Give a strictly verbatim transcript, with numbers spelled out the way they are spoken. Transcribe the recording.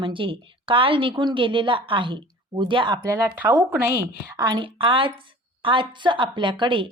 म्हणजे काल निघून गेलेला आहे, उद्या आपल्याला ठाऊक नाही आणि आज आजचं आपल्याकडे.